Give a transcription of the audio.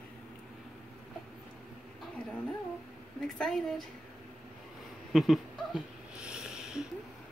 I don't know. I'm excited.